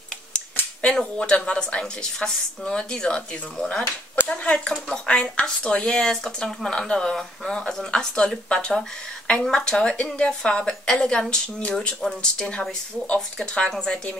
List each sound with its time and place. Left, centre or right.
0.8 s speech: centre